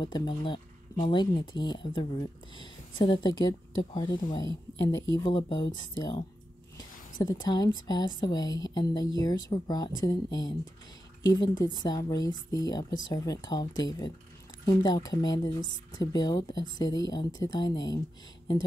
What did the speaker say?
With the malignity of the root, so that the good departed away, and the evil abode still. So the times passed away, and the years were brought to an end. Even didst thou raise thee up a servant called David, whom thou commandedst to build a city unto thy name, and to